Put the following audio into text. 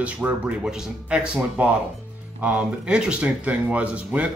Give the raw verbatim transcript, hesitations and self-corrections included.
This Rare Breed, which is an excellent bottle. Um, the interesting thing was is when